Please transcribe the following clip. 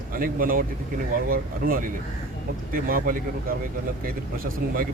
अनेक बनावटी ठिकाणी वारंवार आढळून आलेले आहे. मग ते महापालिकेवर कारवाई करण्यात काहीतरी प्रशासन मागे.